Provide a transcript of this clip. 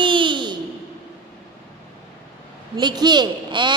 लिखिए।